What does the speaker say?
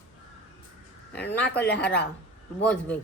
না করলে হারা বসবে।